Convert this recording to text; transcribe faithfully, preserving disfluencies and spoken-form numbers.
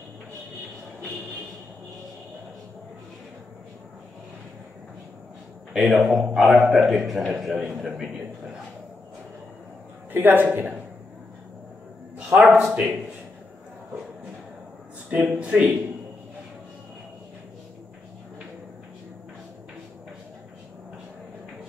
এইরকম আর একটা tetrahedral intermediate পেলাম, ঠিক আছে কিনা? Third stage, step three.